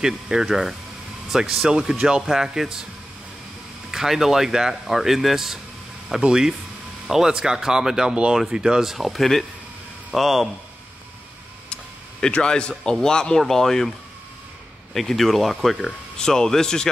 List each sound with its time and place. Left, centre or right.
0.0 s speech: centre
3.9 s speech: centre
11.7 s a sound: centre
13.0 s speech: centre
15.0 s speech: centre